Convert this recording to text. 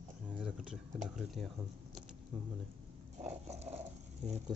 Rwkrwtni ahom mane.